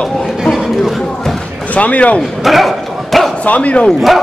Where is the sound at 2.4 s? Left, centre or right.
Centre.